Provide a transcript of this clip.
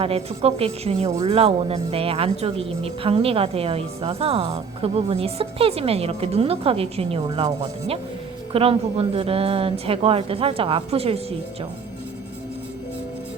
아래 두껍게 균이 올라오는데 안쪽이 이미 박리가 되어 있어서 그 부분이 습해지면 이렇게 눅눅하게 균이 올라오거든요. 그런 부분들은 제거할 때 살짝 아프실 수 있죠.